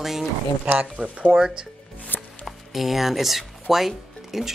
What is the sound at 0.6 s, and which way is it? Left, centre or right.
Speech, right.